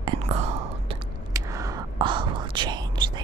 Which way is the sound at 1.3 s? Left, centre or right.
Centre.